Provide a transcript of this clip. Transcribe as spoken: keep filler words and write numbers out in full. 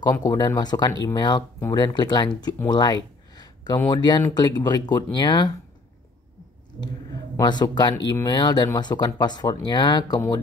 Com, kemudian masukkan email, kemudian klik lanjut mulai. Kemudian klik berikutnya, masukkan email dan masukkan passwordnya, kemudian.